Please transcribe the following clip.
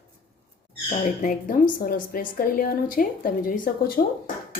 તો આ રીતના એકદમ સરસ પ્રેસ કરી લેવાનું છે. તમે જોઈ શકો છો.